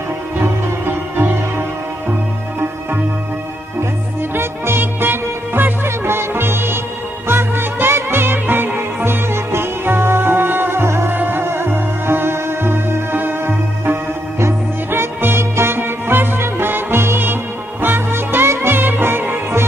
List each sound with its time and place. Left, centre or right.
0.4 s music: right
4.2 s music: right
11.1 s music: right